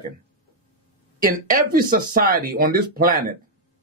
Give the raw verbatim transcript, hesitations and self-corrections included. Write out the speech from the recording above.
In every society on this planet,